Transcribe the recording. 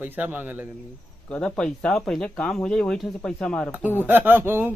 पैसा मांगे लगनी। कहता पैसा पहले काम हो जाए, वही ठन से पैसा मारब। हमहू।